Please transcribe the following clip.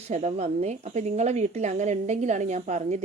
ക്ഷതം വന്ന്. അപ്പം നിങ്ങളെ വീട്ടിൽ അങ്ങനെ ഉണ്ടെങ്കിലാണ് ഞാൻ പറഞ്ഞത്.